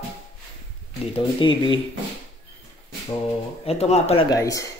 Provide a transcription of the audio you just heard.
Dito ang TV. So, eto nga pala guys.